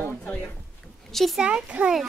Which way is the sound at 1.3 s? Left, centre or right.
Centre.